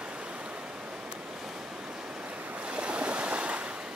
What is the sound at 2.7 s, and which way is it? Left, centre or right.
Stream, right.